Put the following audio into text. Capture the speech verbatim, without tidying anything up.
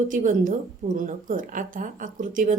आकृतिबंध पूर्ण कर. आता आकृतिबंध.